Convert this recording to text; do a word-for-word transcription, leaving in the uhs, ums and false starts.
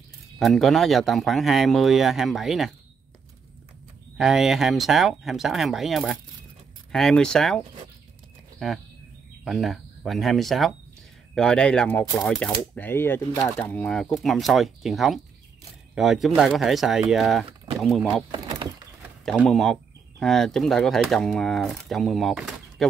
Hoành của nó vào tầm khoảng hai mươi, hai mươi bảy nè, hai, hai mươi sáu, hai mươi sáu, hai mươi bảy nha bạn. hai mươi sáu ha, hoành nè, hoành hai mươi sáu. Rồi đây là một loại chậu để chúng ta trồng cúc mâm xôi truyền thống. Rồi chúng ta có thể xài chậu mười một, chậu mười một ha, chúng ta có thể trồng chậu mười một. Cái